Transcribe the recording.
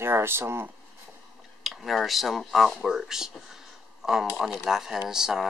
There are some artworks on the left hand side.